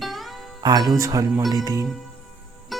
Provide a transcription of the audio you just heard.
আলো ঝলমলে দিন।